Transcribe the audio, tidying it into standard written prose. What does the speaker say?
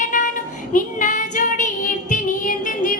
ನಾನು ನಿನ್ನ ಜೋಡಿ ಇರ್ತೀನಿ ಎಂದೆಂದಿಗೂ.